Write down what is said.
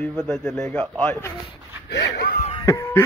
पता चलेगा।